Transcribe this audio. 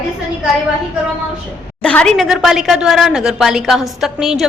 કાયદેસરની કાર્યવાહી કરવામાં આવશે. ધારી નગરપાલિકા દ્વારા નગરપાલિકા હસ્તકની.